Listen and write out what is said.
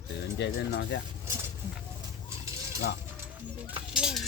Tseem nce tej no thiab. Los.